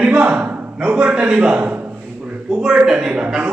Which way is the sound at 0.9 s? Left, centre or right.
Right.